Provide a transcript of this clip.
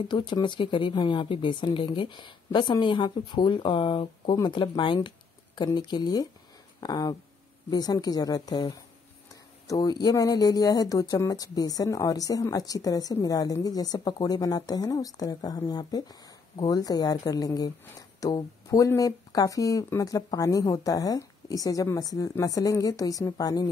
2 चम्मच के करीब हम यहाँ पे बेसन लेंगे। बस हमें यहाँ पे फूल को मतलब बाइंड करने के लिए बेसन की ज़रूरत है। तो ये मैंने ले लिया है 2 चम्मच बेसन और इसे हम अच्छी तरह से मिला लेंगे। जैसे पकोड़े बनाते हैं ना, उस तरह का हम यहाँ पे घोल तैयार कर लेंगे। तो फूल में काफ़ी मतलब पानी होता है, इसे जब मसलेंगे तो इसमें पानी।